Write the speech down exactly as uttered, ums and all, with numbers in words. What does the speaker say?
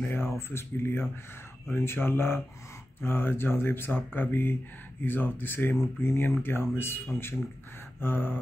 नया ऑफिस भी लिया और इंशाअल्लाह जहांज़ेब साहब का भी is of the same opinion कि हम इस फंक्शन।